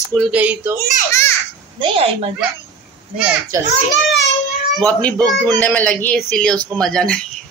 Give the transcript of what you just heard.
School गई तो नहीं आई मजा? नहीं आई, चलो ठीक है। वो अपनी बुक ढूंढने में लगी, इसीलिए उसको मजा नहीं।